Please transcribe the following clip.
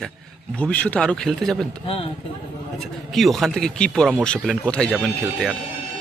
ভবিষ্যতে আরো খেলতে যাবেন তো? হ্যাঁ, খেলতে যাবো। আচ্ছা, কি ওখান থেকে কি পরামর্শ পেলেন, কোথায় যাবেন খেলতে আর?